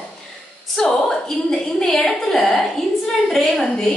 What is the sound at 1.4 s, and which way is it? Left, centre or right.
A woman's voice, centre.